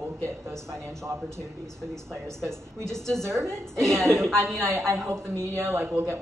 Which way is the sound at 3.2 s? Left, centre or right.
Right.